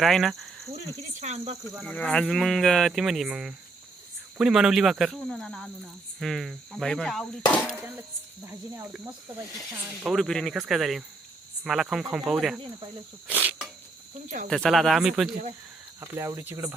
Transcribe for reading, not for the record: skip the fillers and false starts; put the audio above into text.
आहे ना. पुरीने किती छान भाकरी बनवली. आज मग ती म्हणे मग कुणी बनवली भाकर? सोनू ना आणू ना. आणि भाई त्यांच्या आवडीची ना, त्यांना भाजी नाही आवडत, मस्त पैकी छान. पाहू रे, बिर्याणी कसं काय झाली? मला खाऊन खाऊन पाहू द्या. दिली ना पहिलं सूप. तुमच्या तर चला, आता आम्ही पण आपल्या आवडीची इकडं.